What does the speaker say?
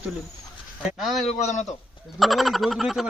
তুলিম। না, না, এগুলো করা যাবে না তো। দুলাভাই, রোদ উঠেছে।